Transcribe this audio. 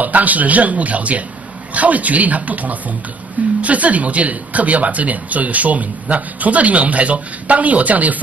当时的任务条件，它会决定它不同的风格。所以这里面我觉得特别要把这点做一个说明。那从这里面我们才说，当你有这样的一个。